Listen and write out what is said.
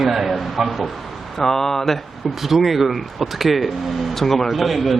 확인하는 방법. 아, 네. 그럼 부동액은 어떻게 점검을 할까요? 부동액은.